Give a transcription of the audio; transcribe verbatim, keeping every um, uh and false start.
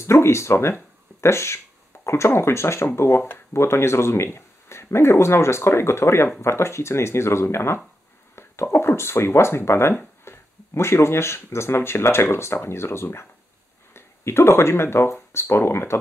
Z drugiej strony też kluczową okolicznością było, było to niezrozumienie. Menger uznał, że skoro jego teoria wartości i ceny jest niezrozumiana, to oprócz swoich własnych badań musi również zastanowić się, dlaczego została niezrozumiana. I tu dochodzimy do sporu o metodę.